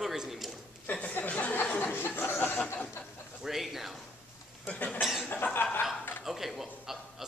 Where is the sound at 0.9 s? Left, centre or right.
Left.